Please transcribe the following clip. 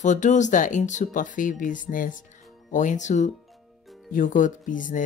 For those that are into parfait business or into yogurt business.